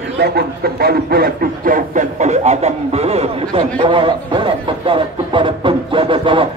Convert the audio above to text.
Namun kembali bola dijauhkan oleh Adam Bele dan bola mengarah kepada penjaga gawang.